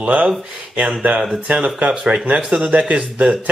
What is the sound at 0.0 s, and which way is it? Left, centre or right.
Speech, right.